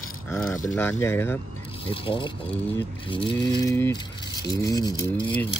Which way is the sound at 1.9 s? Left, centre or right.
Centre.